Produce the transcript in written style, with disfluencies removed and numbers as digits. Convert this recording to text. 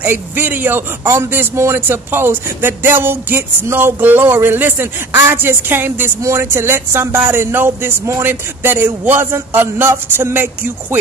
A video on this morning to post. The devil gets no glory. Listen, I just came this morning to let somebody know this morning that it wasn't enough to make you quit.